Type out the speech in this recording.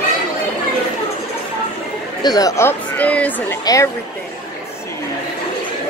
There's a upstairs and everything.